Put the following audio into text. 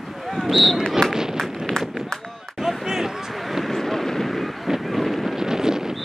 Up mid.